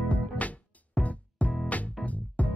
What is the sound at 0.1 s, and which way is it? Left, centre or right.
Music, left.